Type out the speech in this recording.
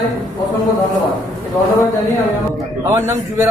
অসংখ্য ধন্যবাদ। ধন্যবাদ জানিয়ে আমি আমার নাম জুবের।